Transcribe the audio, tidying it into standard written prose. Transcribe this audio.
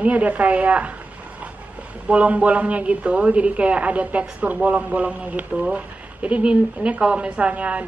Ini ada kayak bolong-bolongnya gitu, jadi kayak ada tekstur bolong-bolongnya gitu. Jadi ini kalau misalnya